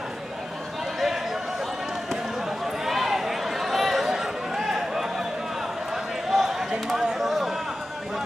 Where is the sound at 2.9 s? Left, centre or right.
Centre.